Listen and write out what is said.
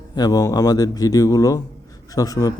এবং আমাদের ভিডিওগুলো সবসময়।